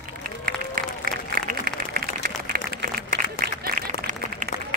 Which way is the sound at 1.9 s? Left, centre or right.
Right.